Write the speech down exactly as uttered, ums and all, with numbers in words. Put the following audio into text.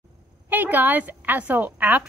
Hey guys, so after